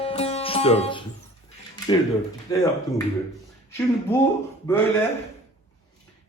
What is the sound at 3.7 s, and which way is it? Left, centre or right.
Speech, centre.